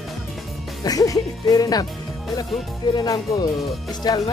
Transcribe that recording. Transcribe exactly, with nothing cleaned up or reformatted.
तेरे नाम पहिला खुब तेरे नामको स्टाइलमा।